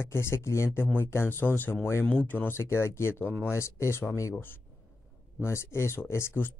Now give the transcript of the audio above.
Que ese cliente es muy cansón, se mueve mucho, no se queda quieto. No es eso, amigos. No es eso, es que usted